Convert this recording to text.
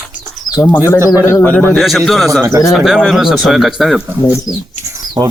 So మందులు అయితే వేరే వేరే చెప్తున్నా సార్, అట్లేం లేదు సార్, ఖచ్చితంగా చెప్తాను. Right sir.